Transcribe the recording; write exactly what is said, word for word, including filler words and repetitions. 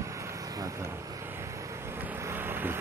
ಆ ಥರ.